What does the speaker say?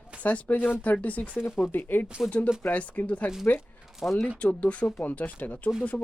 Size পেয়ে যাবেন 36 থেকে 48 পর্যন্ত। প্রাইস কিন্তু থাকবে অনলি 1450 টাকা। 1400।